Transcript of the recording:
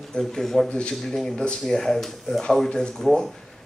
Okay, what the shipbuilding industry has, how it has grown.